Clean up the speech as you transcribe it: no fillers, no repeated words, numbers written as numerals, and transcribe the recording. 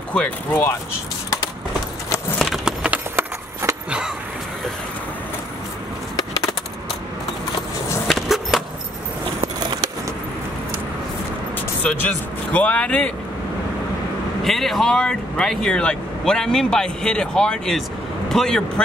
Quick, watch. So just go at it, hit it hard right here. Like, what I mean by hit it hard is put your